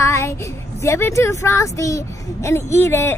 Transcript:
I dip into Frosty and eat it.